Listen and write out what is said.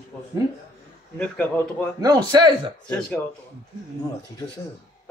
943. Non, 16. 1643. Non, l'article 16.